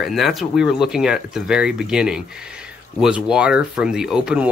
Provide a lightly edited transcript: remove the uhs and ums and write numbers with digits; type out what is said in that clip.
And that's what we were looking at at the very beginning, was water from the open